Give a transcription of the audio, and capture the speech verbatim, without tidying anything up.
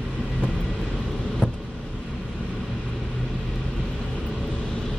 (no speech)